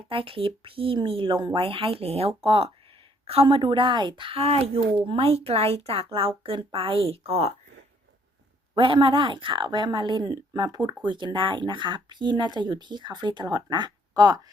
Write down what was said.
ใต้คลิปพี่มีลงไว้ให้แล้วก็ เข้ามาดูได้ ถ้าอยู่ไม่ไกลจากเราเกินไปก็ แวะมาได้ค่ะ แวะมาเล่นมาพูดคุยกันได้นะคะ พี่น่าจะอยู่ที่คาเฟ่ตลอดนะ ก็